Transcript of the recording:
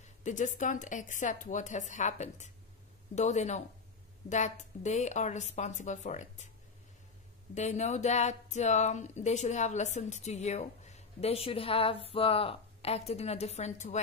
They just can't accept what has happened, though they know that they are responsible for it. They know that they should have listened to you. They should have acted in a different way.